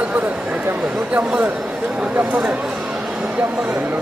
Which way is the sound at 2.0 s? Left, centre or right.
Centre.